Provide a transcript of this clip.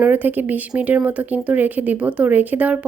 15 থেকে 20 মিনিটের মতো কিন্তু রেখে দিব। তো রেখে দেওয়ার